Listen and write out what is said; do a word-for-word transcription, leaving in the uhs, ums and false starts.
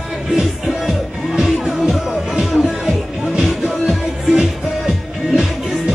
This club, we gon' go all night. We gon' light it up like it's.